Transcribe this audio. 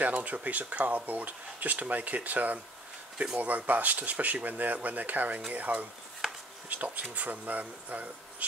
Down onto a piece of cardboard just to make it a bit more robust, especially when they're carrying it home. It stops them from